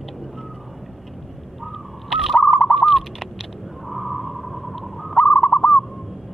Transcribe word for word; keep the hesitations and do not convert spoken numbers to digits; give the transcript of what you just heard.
(no speech)